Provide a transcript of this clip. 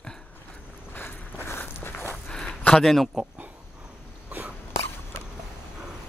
風の子。